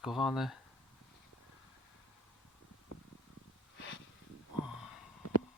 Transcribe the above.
Kowane.